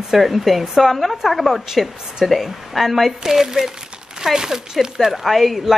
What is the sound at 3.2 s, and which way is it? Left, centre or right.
Speech, centre.